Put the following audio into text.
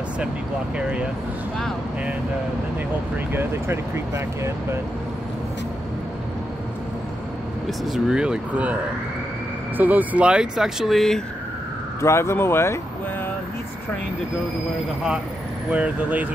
70 block area. Wow. And then they hold pretty good. They try to creep back in, but... This is really cool. So those lights actually drive them away? Well, he's trained to go to where the laser.